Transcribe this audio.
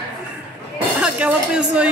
Aquela pessoa.